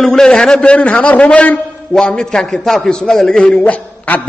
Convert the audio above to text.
Lagu leeyahay hana beenin hana rumayn, waa midkaan kitaabkii sunnada laga helin wax.